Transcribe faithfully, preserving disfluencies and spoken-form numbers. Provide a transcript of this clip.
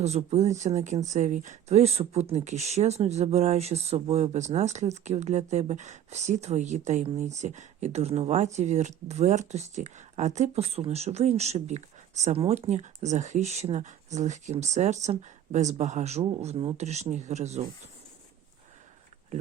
Зупиниться на кінцевій, твої супутники щезнуть, забираючи з собою без наслідків для тебе всі твої таємниці і дурнуваті відвертості, а ти посунеш в інший бік, самотня, захищена, з легким серцем, без багажу внутрішніх гризот.